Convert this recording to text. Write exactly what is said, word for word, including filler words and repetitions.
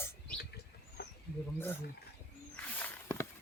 गरम झालं.